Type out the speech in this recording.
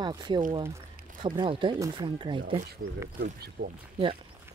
Vaak veel gebruikt, hè, in Frankrijk. Hè? Ja, dat is voor tropische planten. Ja.